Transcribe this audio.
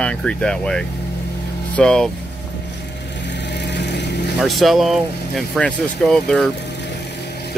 Concrete that way. So Marcelo and Francisco, they're